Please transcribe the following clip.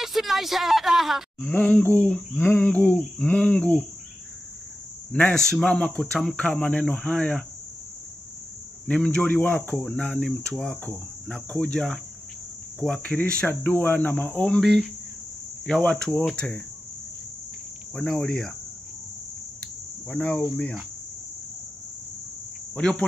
Ishi maisha ya raha. Mungu, Mungu, Mungu nayesimama kutamka maneno haya ni mjoli wako na ni mtu wako, na kuja kuwakilisha dua na maombi ya watu wote wanaolia, wanaoumia, waliopo.